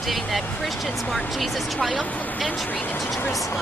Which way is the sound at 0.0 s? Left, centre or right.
Centre.